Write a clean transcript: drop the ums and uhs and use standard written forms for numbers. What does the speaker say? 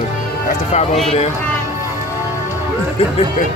That's the fam over there.